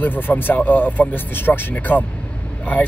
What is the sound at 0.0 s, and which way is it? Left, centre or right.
Speech, left.